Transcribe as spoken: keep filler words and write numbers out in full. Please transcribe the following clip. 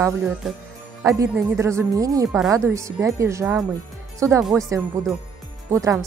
Это обидное недоразумение и порадую себя пижамой. С удовольствием буду по утрам.